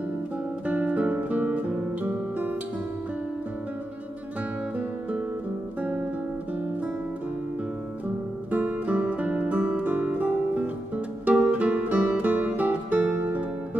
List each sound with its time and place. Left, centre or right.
0.7 s guitar: right
1.1 s music: right
5.8 s music: right
8.5 s music: right